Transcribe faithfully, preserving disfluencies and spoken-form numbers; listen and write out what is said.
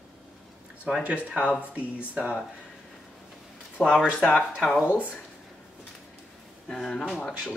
So I just have these uh, flour sack towels, and I'll actually